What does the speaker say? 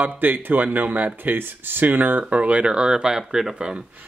Update to a Nomad case sooner or later, or if I upgrade a phone.